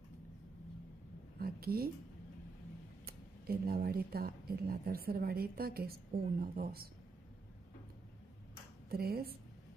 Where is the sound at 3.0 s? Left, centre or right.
Right.